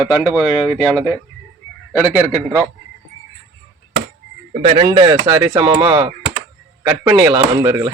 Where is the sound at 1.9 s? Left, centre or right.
Centre.